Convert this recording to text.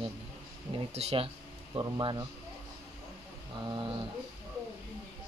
Ganito siya, forma, no?